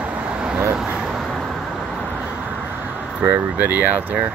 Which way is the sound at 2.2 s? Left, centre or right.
Right.